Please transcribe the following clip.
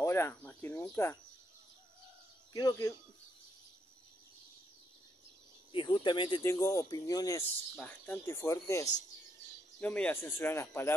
Ahora, más que nunca, creo que, y justamente tengo opiniones bastante fuertes, no me voy a censurar las palabras.